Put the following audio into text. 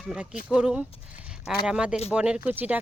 আমরা কি করুম। আর আমাদের বনের কুচিটা।